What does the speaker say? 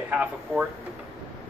Half a quart.